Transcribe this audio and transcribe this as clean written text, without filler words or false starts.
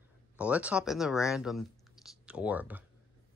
But let's hop in the random orb.